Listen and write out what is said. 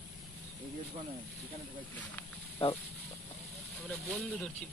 আমরা বন্ধু ধরছি।